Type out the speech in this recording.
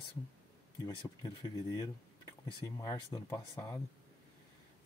E vai ser o 1º de fevereiro, porque eu comecei em março do ano passado.